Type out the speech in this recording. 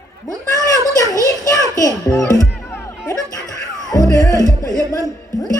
มึงเมาแล้วมึงอยากเฮ็ดแก้วเก่งเดี๋ยวมึงจะ โอ้เดี๋ยวจะไปเฮ็ดมัน มึง